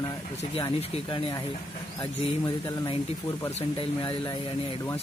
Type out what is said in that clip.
जसे की अनिश केकाणे आहे, आज जेईमध्ये त्याला 94 पर्सेंटाईल मिळालेला आहे आणि ॲडव्हान्स.